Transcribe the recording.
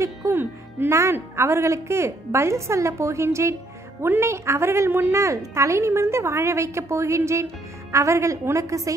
நான் அவர்களுக்கு பதில் சொல்ல போகின்றேன். உன்னை அவர்கள் முன்னால் தலை நிமிர்ந்து வாழ வைக்கப் போகின்றேன். அவர்கள் உனக்கு